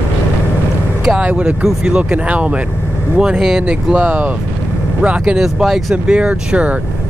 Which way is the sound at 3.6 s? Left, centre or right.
Right.